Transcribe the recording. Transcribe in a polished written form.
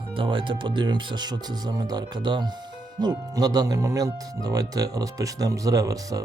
Давайте подивимося, що це за медалька. Да? Ну, на даний момент давайте розпочнемо з реверса.